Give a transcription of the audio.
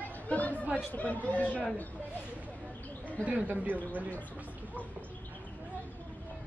Как их звать, чтобы они подбежали? Смотри, он там белый валяется в песке.